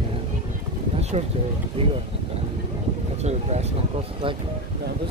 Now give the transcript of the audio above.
Yeah. Not sure if they're legal or not, but that's where the brass knuckles like. No, this.